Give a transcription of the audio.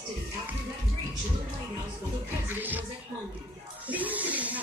After that breach in the White House while the president was at home. The incident.